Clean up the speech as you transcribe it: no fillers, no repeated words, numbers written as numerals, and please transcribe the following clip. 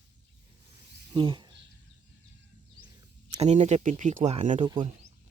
นี่ อันนี้น่าจะเป็นพริกหวานนะทุกคน